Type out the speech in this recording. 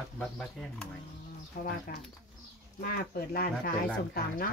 บ่แทงหวย อ๋อ เพราะว่าก็มาเปิดร้านขายส้มตำเนาะ